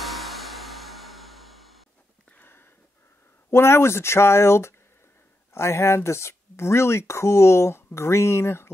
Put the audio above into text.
When I was a child, I had this really cool green